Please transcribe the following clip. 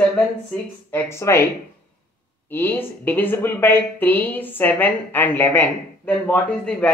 276xy is divisible by 3, 7 and 11, then what is the